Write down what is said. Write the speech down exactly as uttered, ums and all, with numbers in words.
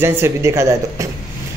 से भी देखा जाए तो।